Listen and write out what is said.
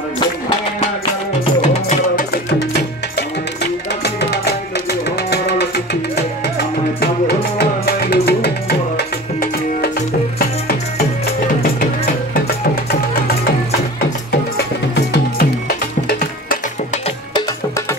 ঘুম ভাঙায়া গেল গো মরার কোকিলে, আমায় উদাসী বানাইলো গো মরার কোকিলে, আমায় পাগল বানাইলো গো মরার কোকিলে।